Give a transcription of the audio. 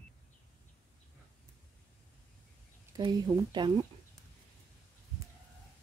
Cây húng trắng.